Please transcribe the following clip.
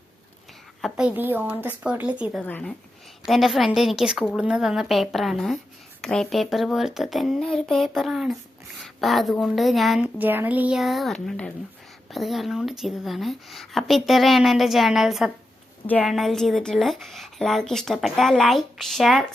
അപ്പോൾ ഇത് ഈ ഓൺ the സ്പോട്ടിൽ ചെയ്തതാണ്. ഇതെന്റെ ഫ്രണ്ട് എനിക്ക് സ്കൂളിൽ നിന്ന് തന്ന പേപ്പറാണ്. ക്രേ പേപ്പർ പോലത്തെ തന്നെ ഒരു പേപ്പറാണ്. അപ്പോൾ അതുകൊണ്ട് ഞാൻ ജേണൽ ചെയ്യാതെ പറഞ്ഞിട്ടുണ്ടായിരുന്നു. അപ്പോൾ അത് കാരണം കൊണ്ട് ചെയ്തതാണ്. അപ്പോൾ ഇത്രയാണ് എന്റെ ജേണൽ ചെയ്തിട്ടുള്ളത്. എല്ലാവർക്കും ഇഷ്ടപ്പെട്ട ലൈക്ക്, ഷെയർ.